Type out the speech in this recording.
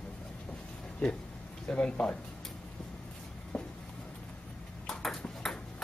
Here. 7-5.